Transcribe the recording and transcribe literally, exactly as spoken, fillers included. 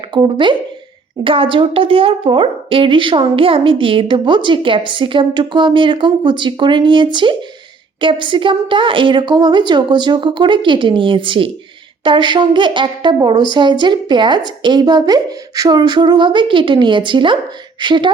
করবে। গাজরটা দেওয়ার পর এরই সঙ্গে আমি দিয়ে দেবো যে ক্যাপসিকামটুকু আমি এরকম কুচি করে নিয়েছি, ক্যাপসিকামটা এরকম আমি চৌকো চৌকো করে কেটে নিয়েছি। তার সঙ্গে একটা বড় সাইজের পেঁয়াজ এইভাবে সরু সরুভাবে কেটে নিয়েছিলাম, সেটা।